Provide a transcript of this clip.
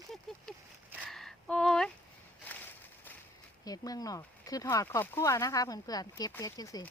โอ้ย เห็ดเมืองนอก คือถอดขอบครัวนะคะเพื่อนๆ เก็บเห็ดจังสิ